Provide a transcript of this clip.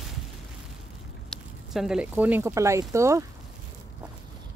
Sandali, kunin ko pala ito.